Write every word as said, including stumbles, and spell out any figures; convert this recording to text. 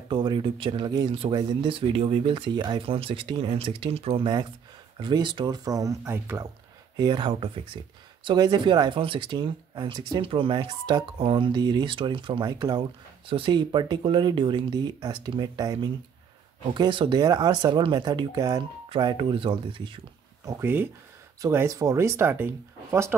To our YouTube channel again. So guys, in this video we will see iPhone sixteen and sixteen Pro Max restore from iCloud. Here how to fix it. So guys, if your iPhone sixteen and sixteen Pro Max stuck on the restoring from iCloud, so see particularly during the estimate timing, okay, so there are several methods you can try to resolve this issue. Okay, so guys, for restarting, first of